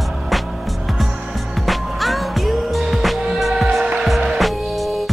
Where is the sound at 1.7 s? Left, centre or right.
Centre.